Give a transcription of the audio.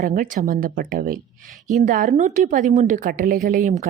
சம்பந்தப்பட்டவை. இந்த 613 கட்டளைகளையும்.